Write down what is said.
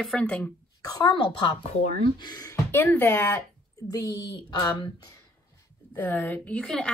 Different than caramel popcorn in that you can